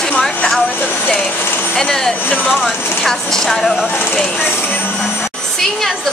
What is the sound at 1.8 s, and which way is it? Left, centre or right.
Speech, centre.